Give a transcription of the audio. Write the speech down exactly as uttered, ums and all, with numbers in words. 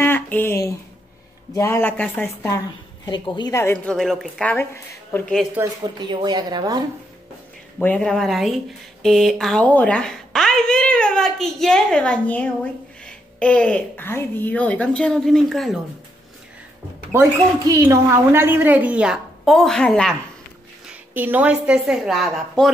Eh, ya la casa está recogida dentro de lo que cabe, porque esto es porque yo voy a grabar. Voy a grabar ahí. Eh, ahora, ay, miren, me maquillé, me bañé hoy. Eh, ay, Dios, esta muchacha no tienen calor. Voy con Kino a una librería, ojalá y no esté cerrada. Porque